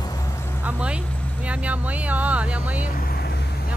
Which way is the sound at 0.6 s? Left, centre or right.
Right.